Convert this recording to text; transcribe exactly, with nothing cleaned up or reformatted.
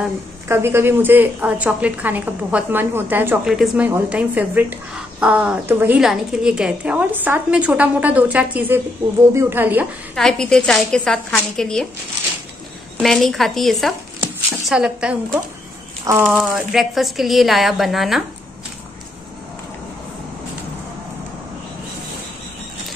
कभी कभी मुझे चॉकलेट खाने का बहुत मन होता है, chocolate is my all time favourite, तो वही लाने के लिए गए थे। और साथ में छोटा मोटा दो चार चीज़ें वो भी उठा लिया। चाय पीते चाय के साथ खाने के लिए, मैं नहीं खाती ये सब, अच्छा लगता है उनको। और ब्रेकफास्ट के लिए लाया बनाना।